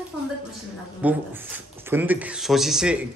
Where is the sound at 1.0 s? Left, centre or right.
Centre.